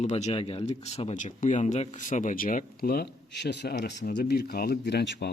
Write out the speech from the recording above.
Bacağa geldik. Kısa bacak. Bu yanda kısa bacakla şase arasına da 1K'lık direnç bağladık.